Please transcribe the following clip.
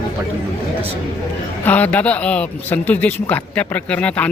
पाटील म्हणतील तसं. दादा, संतोष देशमुख हत्या प्रकरणात.